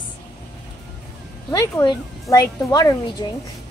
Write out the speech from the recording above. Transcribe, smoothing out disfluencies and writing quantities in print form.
Liquid, like the water we drink.